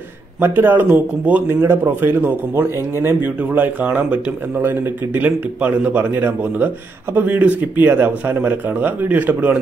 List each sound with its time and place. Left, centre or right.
0.4 s speech: right